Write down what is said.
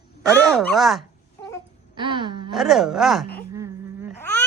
અરે વાહ, અરે વાહ.